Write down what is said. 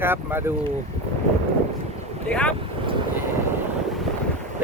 ครับมาดู สวัสดีครับ